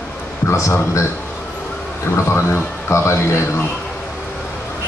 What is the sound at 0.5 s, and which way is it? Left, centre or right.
Speech, left.